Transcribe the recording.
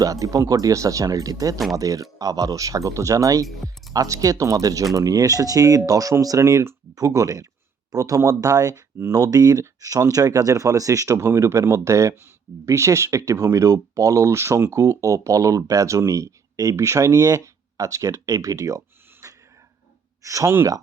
Dipankar DSR চ্যানেলটিতে তোমাদের আবারও স্বাগত জানাই। আজকে তোমাদের জন্য নিয়ে এসেছি দশম শ্রেণীর ভূগোলের প্রথম অধ্যায় নদীর সঞ্চয় কাজের ফলে সৃষ্ট ভূমিরূপের মধ্যে বিশেষ একটি ভূমিরূপ পলল শঙ্কু ও পলল ব্যজনী, এই বিষয় নিয়ে আজকের এই ভিডিও। সংজ্ঞা।